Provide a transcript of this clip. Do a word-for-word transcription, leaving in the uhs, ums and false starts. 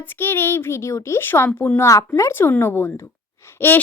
আজকের এই ভিডিওটি সম্পূর্ণ আপনার জন্য বন্ধু। এ।